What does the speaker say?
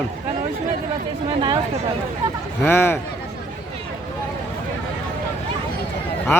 কারণ ওই সময় যে বাচ্চা এই সময় নাই আসতে পারে। হ্যাঁ।